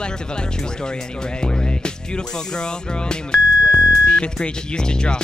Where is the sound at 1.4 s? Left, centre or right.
Left.